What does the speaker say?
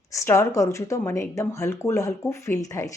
સ્ટર કરું છું તો મને એકદમ હલકું હલકું ફીલ થાય છે.